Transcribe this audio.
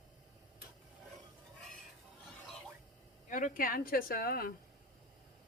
이렇게 앉혀서.